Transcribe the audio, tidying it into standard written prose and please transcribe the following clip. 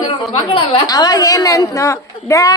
ಮಗಳಲ್ಲ. ಅವಾಗ ಏನಂತ?